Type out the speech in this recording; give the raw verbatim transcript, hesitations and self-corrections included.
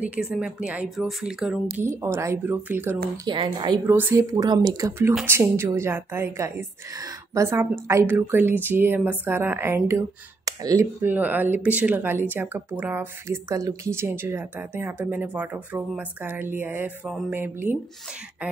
तरीके से मैं अपनी आईब्रो फिल करूँगी और आईब्रो फिल करूँगी एंड आईब्रो से पूरा makeup look change हो जाता है गाइस। बस आप आईब्रो कर लीजिए, mascara and lip lipstick लगा लीजिए, आपका पूरा फेस का लुक ही चेंज हो जाता है। तो यहाँ पे मैंने water proof mascara लिया है फ्रॉम मेबलिन।